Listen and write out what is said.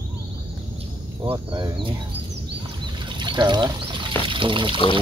Otra de venir. Cabal. Uno por